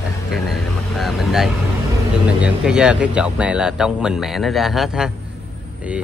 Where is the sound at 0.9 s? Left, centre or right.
Centre.